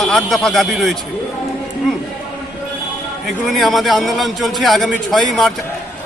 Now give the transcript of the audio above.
8 দফা দাবি রয়েছে। এগুলো নিয়ে আমাদের আন্দোলন চলছে। আগামী 6ই মার্চ।